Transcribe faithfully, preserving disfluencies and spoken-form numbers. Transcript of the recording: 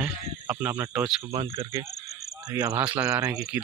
अपना अपना टॉर्च को बंद करके तो ये आभास लगा रहे हैं कि।